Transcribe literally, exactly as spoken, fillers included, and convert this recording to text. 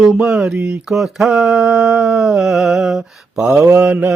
তোমারই কথা পাওয়া না।